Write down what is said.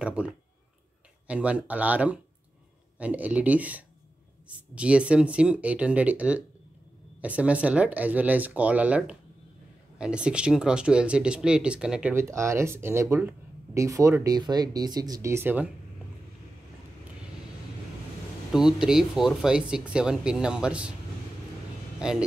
Trouble. And one alarm and LEDs, GSM SIM 800L SMS alert as well as call alert, and 16x2 LC display. It is connected with RS enabled, D4, D5, D6, D7, 2, 3, 4, 5, 6, 7 pin numbers, and